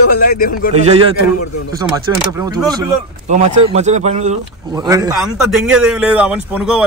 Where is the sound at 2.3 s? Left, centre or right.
Centre.